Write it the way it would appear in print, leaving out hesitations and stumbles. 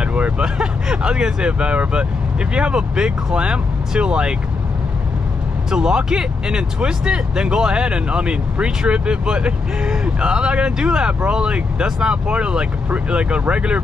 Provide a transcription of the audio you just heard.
Word, but I was gonna say a bad word, but if you have a big clamp to lock it and then twist it, then go ahead and, I mean, pre-trip it, but I'm not gonna do that, bro. Like, that's not part of like a regular.